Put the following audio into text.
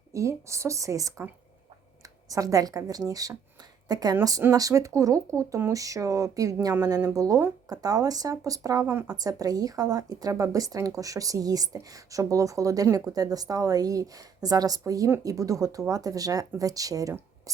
І сосиска. Сарделька, вірніше. Таке на швидку руку, тому що півдня мене не було, каталася по справам, а це приїхала і треба бистренько щось їсти. Що було в холодильнику, те достала і зараз поїм і буду готувати вже вечерю.